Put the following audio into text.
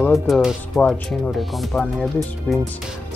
სხვა ჩინური კომპანიების, ვინც.